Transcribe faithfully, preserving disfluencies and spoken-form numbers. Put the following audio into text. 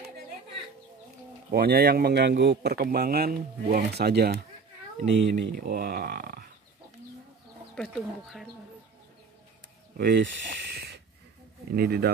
Pokoknya yang mengganggu perkembangan buang saja. Ini ini, wah. Pertumbuhan. Wish. Ini di dalam.